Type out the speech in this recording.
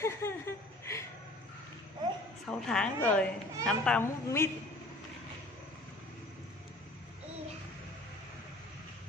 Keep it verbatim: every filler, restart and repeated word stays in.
Sáu tháng rồi, hắn ta mút mít.